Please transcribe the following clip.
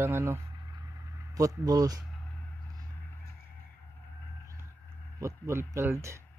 Ano, football field.